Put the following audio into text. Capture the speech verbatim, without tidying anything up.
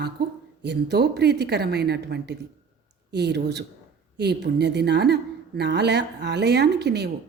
నాకు ఎంతో ప్రీతికరమైనటువంటిది. ఈరోజు ఈ పుణ్యదినాన నాల ఆలయానికి నీవు.